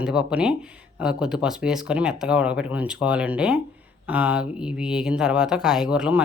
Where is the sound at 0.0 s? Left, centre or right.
Centre.